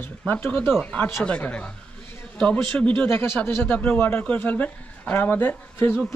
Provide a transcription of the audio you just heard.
মাত্র কত? 800 টাকা। তো অবশ্যই ভিডিও দেখার সাথে সাথে আপনারা অর্ডার করে ফেলবেন। আর আমাদের ফেসবুক।